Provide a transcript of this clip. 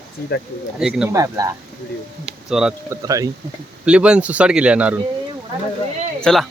एक नंबर. चोरात पत्राळी आपली पण सुसाट केली आहे नारून. चला.